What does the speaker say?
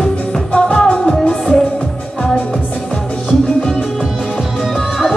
어느새 아버지 당신.